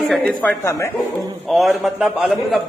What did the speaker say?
Satisfied था मैं और मतलब अल्हम्दुलिल्लाह।